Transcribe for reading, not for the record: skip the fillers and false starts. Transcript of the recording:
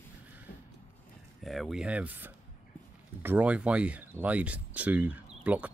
Yeah, we have driveway laid to block